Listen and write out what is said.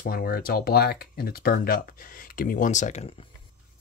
One where it's all black and it's burned up. Give me 1 second.